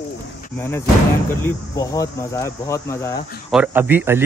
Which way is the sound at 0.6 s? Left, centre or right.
Centre.